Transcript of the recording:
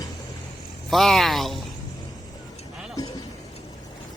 ฟาว